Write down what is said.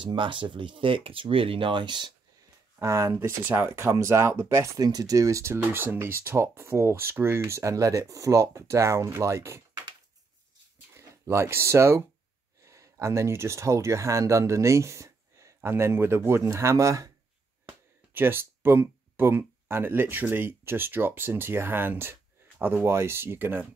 Massively thick, it's really nice. And this is how it comes out. The best thing to do is to loosen these top four screws and let it flop down like so. And then you just hold your hand underneath, and then with a wooden hammer, just boom, boom, and it literally just drops into your hand. Otherwise, you're gonna